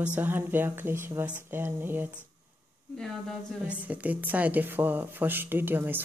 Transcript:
So handwerklich was lernen jetzt. Ja, da haben Sie recht. Die Zeit vor Studium ist.